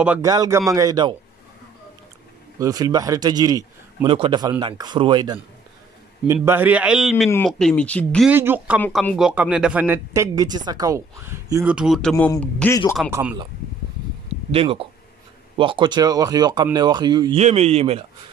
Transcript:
Booba gaal ga ma ngay daw fil bahri tajiri, mu ne ko defal ndànk fur way dan min bahri ilmin muqimi, ci géeju xam-xam goo xam ne dafa ne tegg ci sa kaw yëngatuwut, te moom géeju xam-xam la. Dégg nga ko wax ko ca wax yoo xam ne wax yu yéeme yéeme la.